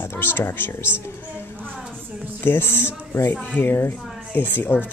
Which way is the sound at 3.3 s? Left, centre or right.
Left.